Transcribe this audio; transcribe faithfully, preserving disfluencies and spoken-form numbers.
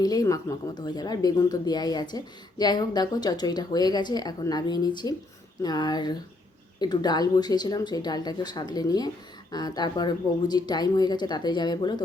নিলেই মাখো মাখো মতো হয়ে যাবে। আর বেগুন তো দেওয়াই আছে। যাই হোক, দেখো চচ্চড়িটা হয়ে গেছে, এখন নামিয়ে নিচ্ছি। আর একটু ডাল বসিয়েছিলাম, সেই ডালটাকে সাঁতলে নিয়ে তারপর ববুজির টাইম হয়ে গেছে, তাড়াতাড়ি যাবে বলে তো।